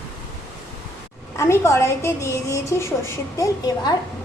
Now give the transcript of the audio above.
আমি কড়াইতে দিয়ে দিয়েছি সর্ষের তেল। এবার